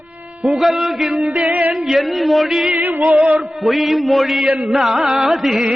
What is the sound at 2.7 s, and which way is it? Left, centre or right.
Music, right.